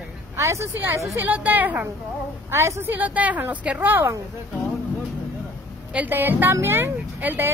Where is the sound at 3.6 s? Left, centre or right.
Centre.